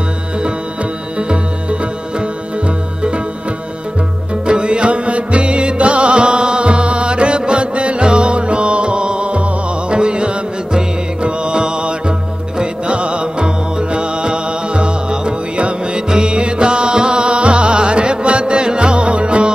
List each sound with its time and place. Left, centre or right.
1.1 s music: right
4.5 s music: right